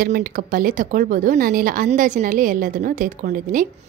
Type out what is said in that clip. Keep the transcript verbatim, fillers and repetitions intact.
Measurement ಕಪ್ಪಲ್ಲಿ ತಗೊಳ್ಬೋದು. ನಾನೆಲ್ಲ ಅಂದಾಜಿನಲ್ಲಿ ಎಲ್ಲದನ್ನು ತೆಗೆದುಕೊಂಡಿದ್ದೀನಿ.